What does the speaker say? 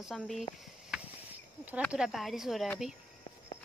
मौसम भी थोड़ा थोड़ा बारिश हो रहा है अभी।